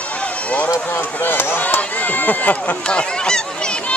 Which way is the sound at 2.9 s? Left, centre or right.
Centre.